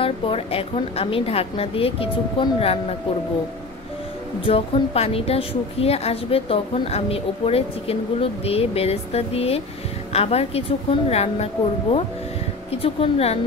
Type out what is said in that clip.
পর এখন আমি ঢাকনা দিয়ে কিছুক্ষণ রান্না করব। যখন পানিটা শুকিয়ে আসবে তখন আমি উপরে চিকেনগুলো দিয়ে বেরেস্তা দিয়ে আবার কিছুক্ষণ রান্না করব। কিছুক্ষণ রান্না।